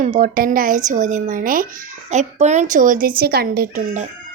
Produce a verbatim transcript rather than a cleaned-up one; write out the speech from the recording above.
Important ആയ ചോദ്യമാണ്, എപ്പോഴും ചോദിച്ച് കണ്ടിട്ടുണ്ട്.